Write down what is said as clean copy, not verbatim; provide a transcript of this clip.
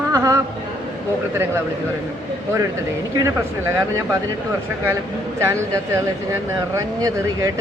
മഹാ പോക്കൃത്തരങ്ങളാണ് വിളിച്ച് പറയുന്നത് ഓരോരുത്തരുടെ. എനിക്ക് പിന്നെ പ്രശ്നമില്ല, കാരണം ഞാൻ 18 വർഷക്കാലം ചാനൽ ചർച്ചകൾ വെച്ച് ഞാൻ നിറഞ്ഞ തെറി കേട്ട്.